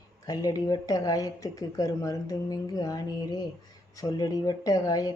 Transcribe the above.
கல்லடிபட்ட காயத்துக்கு கருமருந்தும் இங்கு ஆனீரே. சொல்லடிபட்ட காய.